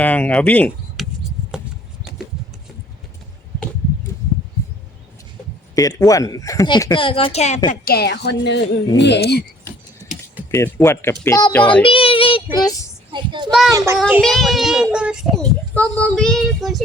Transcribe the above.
งเอาวิ่ง เป็ดอ้วน ไทเกอร์ก็แค่ตะแก่คนหนึ่งนี่ เป็ดอ้วนกับเป็ดจอย บอมบี้กุส ไทเกอร์ บอมบี้กุสบอมบี้กุส